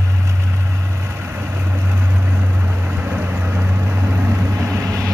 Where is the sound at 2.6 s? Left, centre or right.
Right.